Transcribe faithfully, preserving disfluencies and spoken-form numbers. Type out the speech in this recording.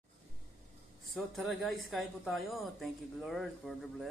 So tara guys, kain po tayo. Thank you Lord for the blessing.